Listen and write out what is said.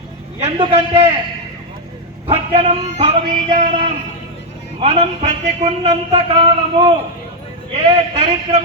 ఎందుకంటే భర్జనం భవబీజానాం, మనం బ్రతికున్నంత కాలము ఏ దరిద్రం.